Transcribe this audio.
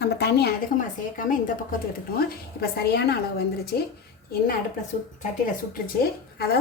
நம்ம தண்ணி அதிகமாக சேர்க்காம இந்த பக்கத்துக்கு எடுத்துக்கிட்டோம். இப்போ சரியான அளவு வந்துருச்சு. எண்ணெய் அடுப்பில் சட்டியில் சுட்டுருச்சு. அதாவது.